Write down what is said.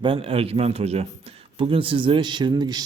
Ben Ercüment Hoca. Bugün sizlere şirinlik